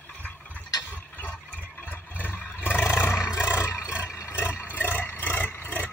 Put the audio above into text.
(no speech)